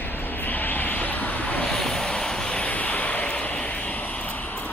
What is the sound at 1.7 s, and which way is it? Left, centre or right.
Vehicle, centre.